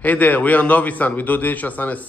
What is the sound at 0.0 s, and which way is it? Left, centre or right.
Speech, left.